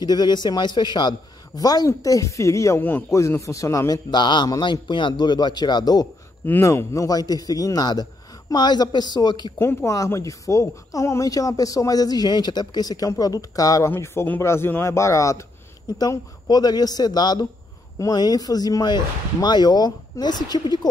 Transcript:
Que deveria ser mais fechado. Vai interferir alguma coisa no funcionamento da arma, na empunhadura do atirador? Não, não vai interferir em nada. Mas a pessoa que compra uma arma de fogo, normalmente é uma pessoa mais exigente, até porque esse aqui é um produto caro, a arma de fogo no Brasil não é barato. Então, poderia ser dado uma ênfase maior nesse tipo de coisa.